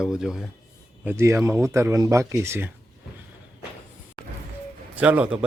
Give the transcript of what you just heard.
જોઈએ. હજી આમાં ઉતારવાનું બાકી છે. ચલો તો.